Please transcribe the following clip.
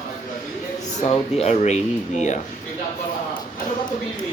Saudi Arabia. Ano ba ito, Bibi?